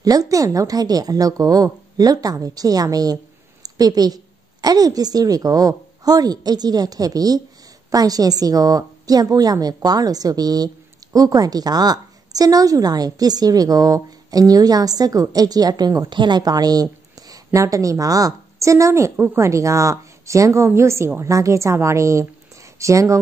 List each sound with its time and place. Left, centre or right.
0.0 s a woman's voice: right
16.1 s a woman's voice: right
17.5 s a woman's voice: right